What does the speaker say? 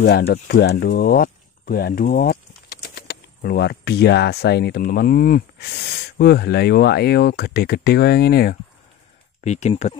Bandot, bandot, bandot. Luar biasa ini teman-teman. Wah, lah iwake gede-gede kayak gini ya. Bikin.